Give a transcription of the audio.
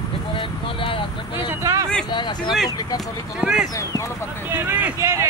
Ve por él, no le hagas, ve por él. No le hagas, se va a complicar solito, no lo pateen, no lo pateen.